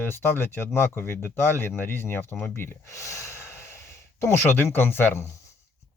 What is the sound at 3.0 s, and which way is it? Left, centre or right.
Breathing, left.